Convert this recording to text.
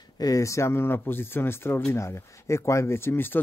E siamo in una posizione straordinaria. E qua invece mi sto